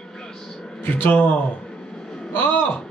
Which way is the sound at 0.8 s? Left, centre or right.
Left.